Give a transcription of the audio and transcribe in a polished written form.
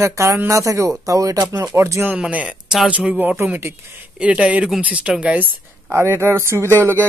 Current না থাকেও তাও এটা আপনার অরিজিনাল মানে চার্জ হইব অটোমেটিক। এটা এরকম সিস্টেম গাইস। আর এটার সুবিধা হলো।